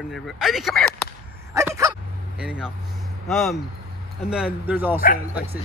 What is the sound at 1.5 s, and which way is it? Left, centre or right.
Bow-wow, centre.